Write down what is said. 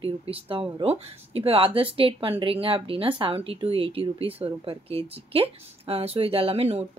Rupees தான் வரும். இப்போ அதர் ஸ்டேட் பண்ணுறீங்க அப்படின்னா 70 to 80 rupees வரும் பர் கேஜிக்கு. ஸோ இதெல்லாமே நோட்.